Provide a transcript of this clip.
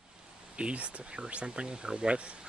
East or something, or west.